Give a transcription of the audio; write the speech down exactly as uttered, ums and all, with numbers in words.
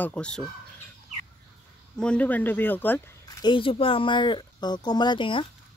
কচু। বন্ধু বান্ধৱীসকল, এইজোপা আমাৰ কমলা টেঙা।